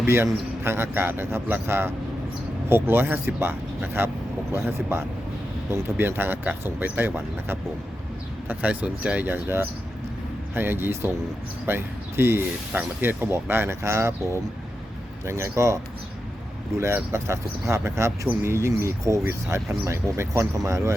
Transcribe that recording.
เบียนทางอากาศนะครับ ราคา 650 บาทนะครับ 650 บาท ลงทะเบียนทางอากาศส่งไปไต้หวันนะครับผม ถ้าใครสนใจอยากจะให้อายีส่งไปที่ต่างประเทศก็บอกได้นะครับผม ยังไงก็ดูแลรักษาสุขภาพนะครับ ช่วงนี้ยิ่งมีโควิดสายพันธุ์ใหม่โอไมครอนเข้ามาด้วย